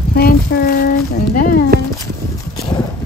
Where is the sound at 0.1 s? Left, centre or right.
Left.